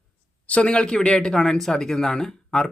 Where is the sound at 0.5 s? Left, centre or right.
Left.